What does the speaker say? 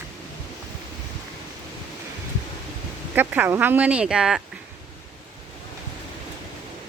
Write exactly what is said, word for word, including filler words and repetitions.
กับข้าวเฮามื้อนี้ก็